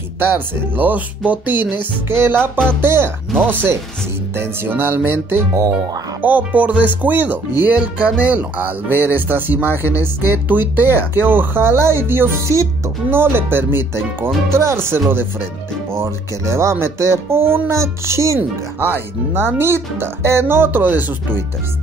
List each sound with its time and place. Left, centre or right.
0.2 s speech: right
4.4 s speech: right
6.2 s speech: right
8.6 s speech: right
12.4 s speech: right
13.1 s speech: right
18.8 s speech: right